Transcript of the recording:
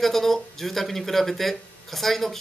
型の住宅に比べて火災の危